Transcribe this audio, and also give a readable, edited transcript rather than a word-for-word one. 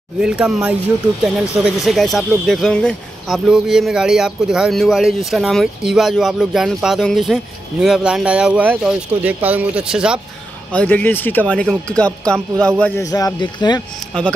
Welcome my YouTube channel. So जैसे guys आप लोग देख रहे होंगे, आप लोगों की ये मैं गाड़ी आपको दिखा रहा हूँ, न्यू गाड़ी जिसका नाम है ईवा, जो आप लोग जान पा रहे होंगे, इसमें न्यू ब्रांड आया हुआ है। तो इसको देख पा रहे होंगे बहुत अच्छे से आप। और देख लीजिए इसकी कमाने का मुख्य का काम पूरा हुआ जैसा आप देखते हैं। और।